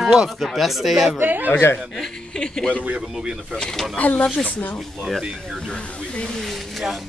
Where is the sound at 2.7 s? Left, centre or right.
Right.